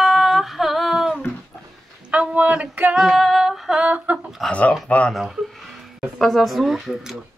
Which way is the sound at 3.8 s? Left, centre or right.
Centre.